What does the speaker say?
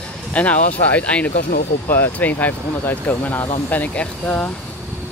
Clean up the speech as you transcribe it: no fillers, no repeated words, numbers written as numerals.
En nou, als we uiteindelijk alsnog op 5200 uitkomen, nou, dan ben ik echt...